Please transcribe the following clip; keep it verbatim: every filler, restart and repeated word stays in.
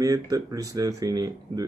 Plus l'infini de.